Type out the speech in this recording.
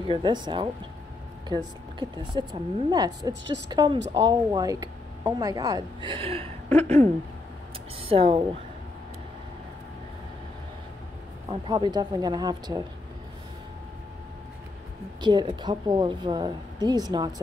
Figure this out, because look at this, it's a mess. It just comes all like, oh my god. So I'm probably definitely gonna have to get a couple of these knots.